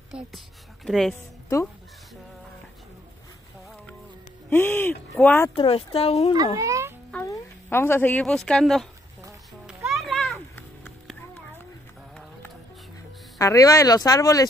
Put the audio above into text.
Tres. 3. ¿Tú? 4, está uno. A ver, a ver. Vamos a seguir buscando. ¡Corran! Arriba de los árboles.